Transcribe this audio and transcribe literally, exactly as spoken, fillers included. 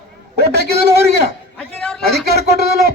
Vote ಹಾಕಿದಲ್ಲ ಅವ್ರಿಗೆ, ಅಧಿಕಾರ ಕೊಟ್ಟದಲ್ಲ.